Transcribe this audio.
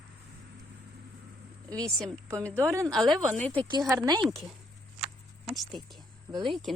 Вісім помідорин, але вони такі гарненькі. Бачите, які великі.